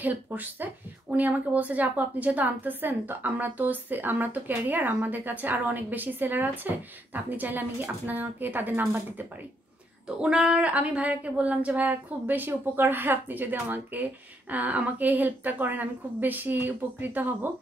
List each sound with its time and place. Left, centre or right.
0.0 s a woman's voice: right
10.0 s a woman's voice: centre